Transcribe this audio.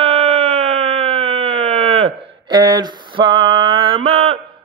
And Farmer.